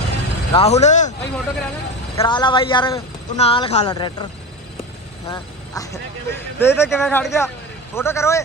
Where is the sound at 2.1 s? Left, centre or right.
Centre.